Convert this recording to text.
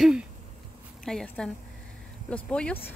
Allá están los pollos.